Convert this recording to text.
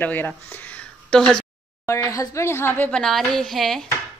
वगैरह। तो हस्बैंड यहाँ पे बना रहे हैं।